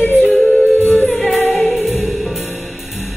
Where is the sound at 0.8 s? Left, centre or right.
Left.